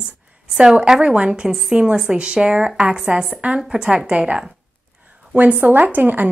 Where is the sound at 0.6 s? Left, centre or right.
Centre.